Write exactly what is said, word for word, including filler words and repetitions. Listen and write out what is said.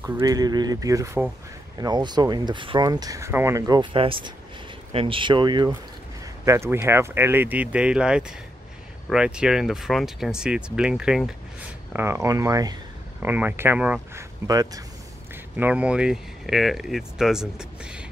Really, really beautiful. And also in the front, I want to go fast and show you that we have L E D daylight right here in the front. You can see it's blinking uh, on my on my camera, but normally uh, it doesn't.